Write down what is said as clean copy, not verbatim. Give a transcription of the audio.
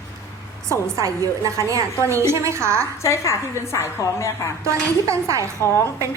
สงสัยเยอะนะคะเนี่ย ตัวนี้ใช่ไหมคะ ใช่ค่ะที่เป็นสายคล้องเนี่ยค่ะ ตัวนี้ที่เป็นสายคล้องเป็น